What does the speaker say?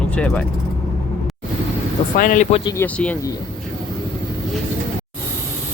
છે ભાઈ. તો ફાઇનલી પહોંચી ગયા સીએનજી.